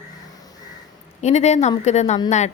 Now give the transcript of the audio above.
ഇനി ഇതേ നമുക്കിത് നന്നായിട്ട്